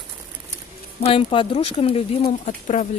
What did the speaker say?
Моим подружкам любимым отправляю.